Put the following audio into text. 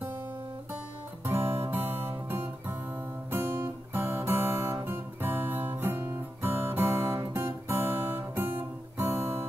(no speech)